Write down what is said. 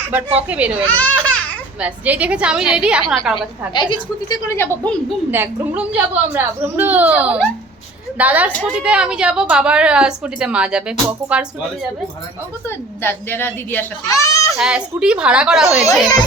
But পকে বেরোয়নি। ব্যাস, যেই দেখেছে আমি রেডি, এখন আর কারোর কাছে থাকবে এই যে স্কুটিতে করে যাবো, বুম বুম। দেখ, ভ্রুম ভ্রুম যাবো আমরা, ভ্রুম ভ্রুম। দাদার স্কুটিতে আমি যাব, বাবার স্কুটিতে মা যাবে। পকো কার স্কুটিতে যাবে? ওকে তো দেরা দিদিয়ার সাথে। হ্যাঁ, স্কুটি ভাড়া করা হয়েছে।